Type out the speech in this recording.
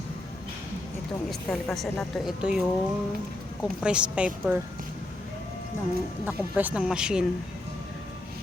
Itong style kasi na to, ito yung compressed paper na-compress ng machine.